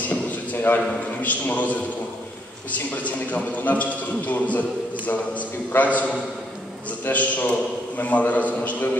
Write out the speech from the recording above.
У соціально-економічному розвитку, усім працівникам виконавчих структур за співпрацю, за те, що ми мали разом можливість.